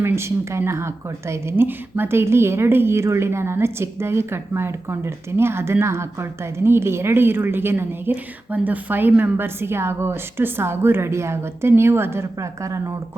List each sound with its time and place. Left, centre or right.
0.0 s a woman's voice: right
8.1 s a woman's voice: right